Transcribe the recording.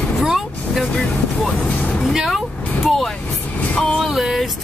Rule number 1, no boys on list.